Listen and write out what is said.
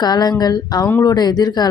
காலங்கள் அவங்களோட எதிர்காலம்.